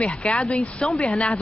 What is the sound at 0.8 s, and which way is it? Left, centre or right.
Speech, centre.